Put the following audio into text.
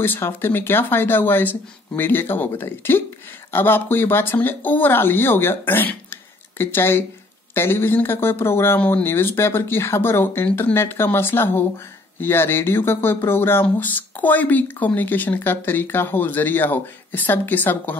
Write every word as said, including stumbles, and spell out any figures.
इस हफ्ते में क्या फायदा हुआ इस मीडिया का, वो बताइए। ठीक, अब आपको ये बात समझे, ओवरऑल ये हो गया कि चाहे टेलीविजन का कोई प्रोग्राम हो, न्यूज़पेपर की खबर हो, इंटरनेट का मसला हो या रेडियो का कोई प्रोग्राम हो, कोई भी कम्युनिकेशन का तरीका हो, जरिया हो, इस सब के सब को।